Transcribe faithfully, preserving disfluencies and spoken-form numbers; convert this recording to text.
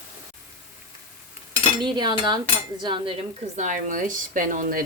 Bir yandan patlıcanlarım kızarmış. Ben onları